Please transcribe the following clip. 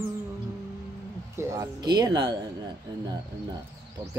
Aquí porque